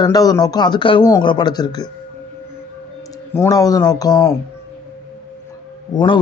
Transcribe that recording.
ரெண்டாவது நோக்கம், அதுக்காகவும் உங்களை படைச்சிருக்கு. மூணாவது நோக்கம் உணவு.